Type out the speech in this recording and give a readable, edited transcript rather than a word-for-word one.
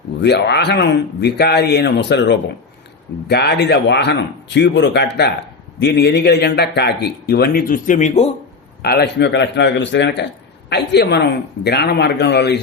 వాహనం వికారి అయిన ముసలి రూపం, గాడిద వాహనం, చీపురు కట్ట, దీని ఎన్నికల జెండా కాకి. ఇవన్నీ చూస్తే మీకు ఆ లక్ష్మి యొక్క లక్షణాలు తెలుస్తాయి కనుక. అయితే మనం జ్ఞాన మార్గంలో.